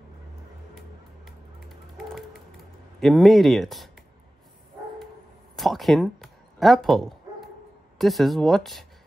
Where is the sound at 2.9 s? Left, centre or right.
Centre.